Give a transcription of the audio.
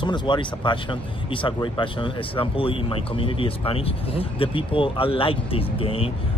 Summoners War is a passion, it's a great passion. Example, in my community, Spanish, the people like this game.